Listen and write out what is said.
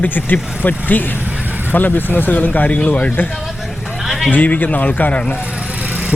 ചുറ്റിപ്പറ്റി പല ബിസിനസ്സുകളും കാര്യങ്ങളുമായിട്ട് ജീവിക്കുന്ന ആൾക്കാരാണ്.